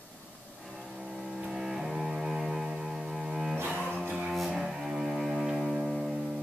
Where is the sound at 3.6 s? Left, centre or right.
Right.